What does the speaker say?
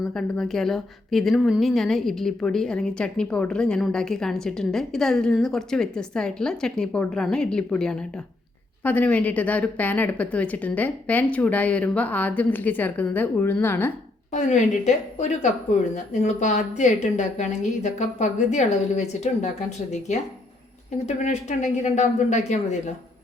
ഒന്ന് കണ്ടു നോക്കിയാലോ. അപ്പോൾ ഇതിനു മുന്നേ ഞാൻ ഇഡ്ഡലിപ്പൊടി അല്ലെങ്കിൽ ചട്നി പൗഡർ ഞാൻ ഉണ്ടാക്കി കാണിച്ചിട്ടുണ്ട്. ഇത് അതിൽ നിന്ന് കുറച്ച് വ്യത്യസ്തമായിട്ടുള്ള ചട്നി പൗഡറാണ്, ഇഡ്ഡലിപ്പൊടിയാണ് കേട്ടോ. അപ്പോൾ അതിന് വേണ്ടിയിട്ട് ഇതാ ഒരു പാൻ അടുപ്പത്ത് വെച്ചിട്ടുണ്ട്. പാൻ ചൂടായി വരുമ്പോൾ ആദ്യം ഇതിലേക്ക് ചേർക്കുന്നത് ഉഴുന്നാണ്. അതിന് വേണ്ടിയിട്ട് ഒരു കപ്പ് ഉഴുന്ന്. നിങ്ങളിപ്പോൾ ആദ്യമായിട്ട് ഉണ്ടാക്കുകയാണെങ്കിൽ ഇതൊക്കെ പകുതി അളവിൽ വെച്ചിട്ട് ഉണ്ടാക്കാൻ ശ്രദ്ധിക്കുക. എന്നിട്ട് പിന്നെ ഇഷ്ടമുണ്ടെങ്കിൽ രണ്ടാമത് ഉണ്ടാക്കിയാൽ മതിയല്ലോ.